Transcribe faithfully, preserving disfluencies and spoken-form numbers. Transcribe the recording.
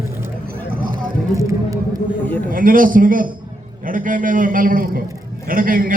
ಮಂಜುನಾಥ್ ಸುಣಗರ್, ಎಡಕೈ ಮೇಲೆ ಮೇಲೆ ಬಿಡ್ಬೇಕು, ಎಡಕೈ ಹಿಂಗ.